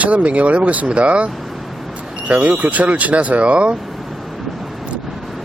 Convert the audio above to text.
차선 변경을 해보겠습니다. 자, 이 교차를 지나서요.